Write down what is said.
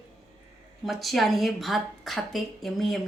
मच्छी आणि हे भात खाते. Yummy yummy.